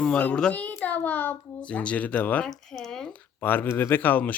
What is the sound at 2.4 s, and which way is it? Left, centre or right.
Speech, centre.